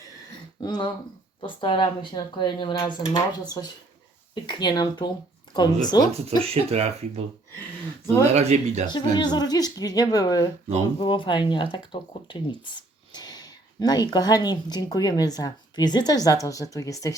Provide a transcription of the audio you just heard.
No, postaramy się na kolejnym razem. Może coś pyknie nam tu w końcu. Może w końcu coś się trafi, bo no na razie bida. Żeby nie z rodziszki nie były. No. To by było fajnie, a tak to kurczę nic. No i kochani, dziękujemy za wizytę, za to, że tu jesteście.